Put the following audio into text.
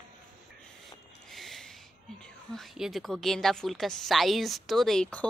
ये देखो गेंदा फूल का साइज तो देखो।